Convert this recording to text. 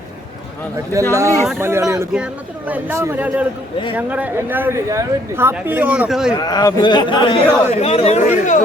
എല്ലാ മലയാളികൾക്കും, കേരളത്തിലുള്ള എല്ലാ മലയാളികൾക്കും ഞങ്ങളുടെ എല്ലാവരും ഹാപ്പി ഓണം.